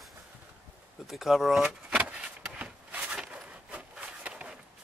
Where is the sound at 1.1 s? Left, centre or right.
Centre.